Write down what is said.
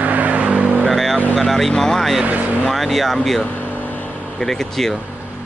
Udah kayak bukan harimau aja tuh, semua dia ambil, gede kecil.